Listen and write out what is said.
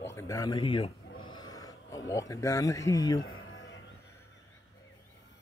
Walking down the hill. I'm walking down the hill.